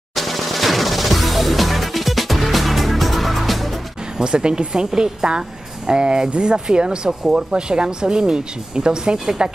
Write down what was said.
Você tem que sempre estar desafiando o seu corpo a chegar no seu limite. Então sempre tem que estar.